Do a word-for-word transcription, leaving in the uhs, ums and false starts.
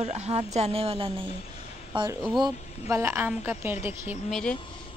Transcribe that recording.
और हाथ जाने वाला नहीं है। और वो वाला आम का पेड़ देखिए, मेरे।